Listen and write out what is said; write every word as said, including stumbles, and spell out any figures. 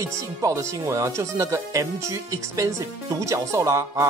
最劲爆的新闻啊，就是那个 M G Expensive 独角兽啦啊。